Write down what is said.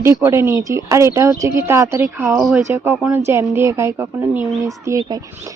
করে নিয়েছি। আর এটা হচ্ছে কি তাড়াতাড়ি খাওয়াও হয়ে যায়, কখনো জ্যাম দিয়ে খাই, কখনো মিউনিস দিয়ে খাই।